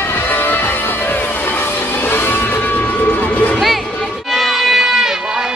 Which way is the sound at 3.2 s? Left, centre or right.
Left.